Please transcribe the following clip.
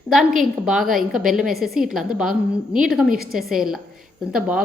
దానికి ఇంకా బాగా ఇంకా బెల్లం వేసేసి ఇట్లా అంతా బాగా నీట్గా మిక్స్ చేసేయాల. ఇదంతా బాగా.